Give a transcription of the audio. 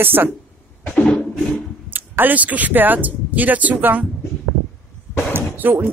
Gestern. Alles gesperrt, jeder Zugang. So, und